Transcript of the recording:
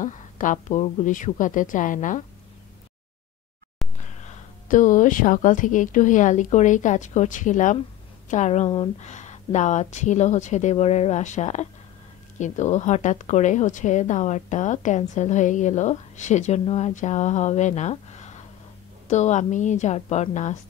কাপড়গুলি শুকাতে চায় না। তো সকাল থেকে একটু হেয়ালি করেই কাজ করছিলাম, কারণ দাওয়াত ছিল হচ্ছে দেবরের বাসায়, কিন্তু হঠাৎ করে হচ্ছে দাওয়াতটা ক্যান্সেল হয়ে গেল, সেজন্য আর যাওয়া হবে না। তো আমি ঝটপট নাস্তা।